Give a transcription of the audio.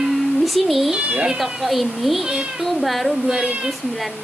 Di sini, di toko ini itu baru 2019.